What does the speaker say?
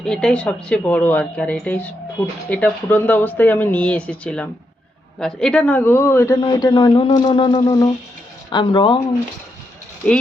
এটাই সবচেয়ে বড় আর কি। আর এটাই এটা ফুটন্ত অবস্থায় আমি নিয়ে এসেছিলাম গাছ। এটা নয় গো, এটা নয়, এটা নয়, no no no no no no no, I am wrong. এই।